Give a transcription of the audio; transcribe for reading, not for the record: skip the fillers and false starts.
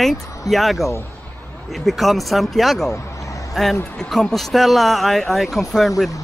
Saint Iago, it becomes Santiago. And Compostela, I confirmed with